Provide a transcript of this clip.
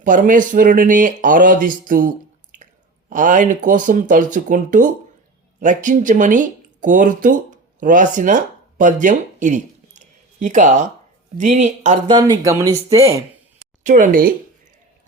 పరమేశ్వరుడిని ఆరాధిస్తూ ఆయన కోసం తలుచుకుంటూ రక్షించమని కోరుతూ రాసిన పద్యం ఇది. ఇక దీని అర్థాన్ని గమనిస్తే చూడండి.